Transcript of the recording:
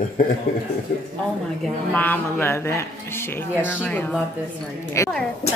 Oh my God. Mama love it. Shake Yeah, she would love this right here.